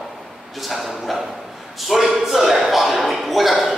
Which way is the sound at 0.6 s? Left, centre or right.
Centre.